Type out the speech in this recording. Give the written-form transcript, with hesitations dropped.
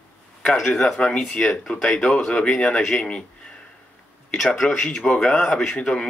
Każdy z nas ma misję tutaj do zrobienia na ziemi. I trzeba prosić Boga, abyśmy tą